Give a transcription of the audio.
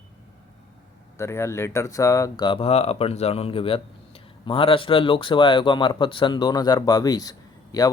तर ह्या लेटरचा गाभा आपण जाणून घेऊयात. महाराष्ट्र लोकसेवा आयोगामार्फत सन 2022 या.